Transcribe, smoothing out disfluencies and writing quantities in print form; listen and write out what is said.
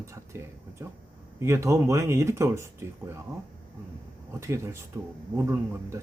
차트예요. 그죠? 이게 더 모양이 이렇게 올 수도 있고요. 어떻게 될 수도 모르는 겁니다.